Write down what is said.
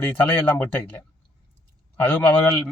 தலையெல்லாம் வெட்ட இல்லை. அதுவும் அவர்கள்.